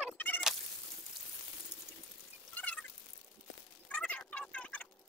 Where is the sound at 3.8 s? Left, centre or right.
Left.